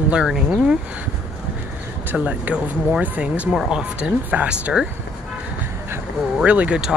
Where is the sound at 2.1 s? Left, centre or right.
Right.